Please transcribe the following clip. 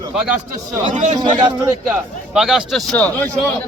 পাকা 800, পাকা 800 টাকা, পাকা 800।